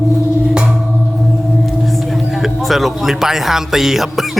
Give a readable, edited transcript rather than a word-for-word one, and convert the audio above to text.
สรุปมีป้ายห้ามตีครับ